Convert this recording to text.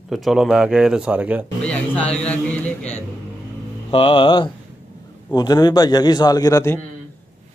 तो चलो, मैं क्या, ये तो सर गया। भैया की सालगिरह के लिए लेके आए थे। हाँ, उस दिन भी भैया की सालगिरह थी।